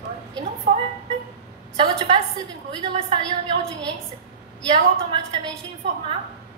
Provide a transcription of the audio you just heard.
E não foi. Se ela tivesse sido incluída, ela estaria na minha audiência. E ela automaticamente ia informar.